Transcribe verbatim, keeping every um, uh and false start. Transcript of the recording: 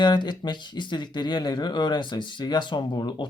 Ziyaret etmek istedikleri yerlere göre öğrenci sayısı. İşte Yason burada.